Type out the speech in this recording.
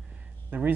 The reason